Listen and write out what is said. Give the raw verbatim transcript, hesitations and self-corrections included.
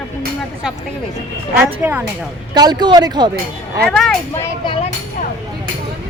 পূর্ণিমাতে সব থেকে বেশি, কালকে অনেক হবে। কালকেও অনেক হবে। ভাই, মায়ের ডালা নিয়ে যাও।